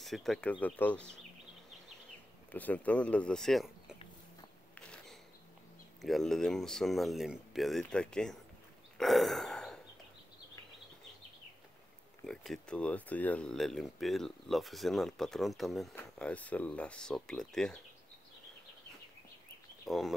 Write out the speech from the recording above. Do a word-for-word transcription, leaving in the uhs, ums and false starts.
Cita que es de todos. Pues entonces les decía, ya le dimos una limpiadita aquí. Aquí todo esto ya le limpié la oficina al patrón también. Ahí se la sopleteé. Oh,